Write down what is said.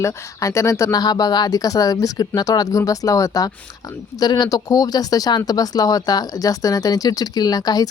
आणि त्यानंतर ना हा बघा आधी कसा बिस्किट ना तोंडात घेऊन बसला होता, तरी ना तो खूप जास्त शांत बसला होता. जास्त ना त्याने चिडचिड केली ना काहीच.